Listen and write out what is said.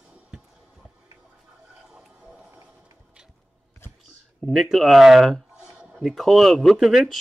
Nikola Vucevic.